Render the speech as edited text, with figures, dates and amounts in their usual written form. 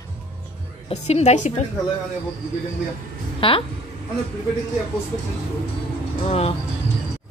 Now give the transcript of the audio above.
Sim dai si pa. Ha? Ano prepaid liya, postpaid. Oh.